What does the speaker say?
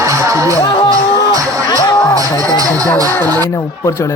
અને કૂદ્યા રાખવાના. આ ભાઈ તો ધજા ઉપર લઈને ઉપર ચડે.